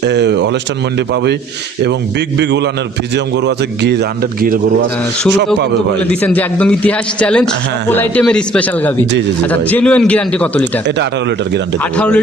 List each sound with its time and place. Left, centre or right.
0.0 s a man's voice: right
6.0 s a man's voice: centre
10.8 s a man's voice: right
11.8 s a man's voice: centre